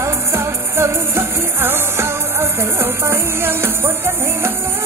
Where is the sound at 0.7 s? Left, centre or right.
Right.